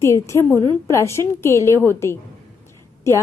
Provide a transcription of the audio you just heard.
तीर्थे म्हणून प्राशन केले होते. त्या.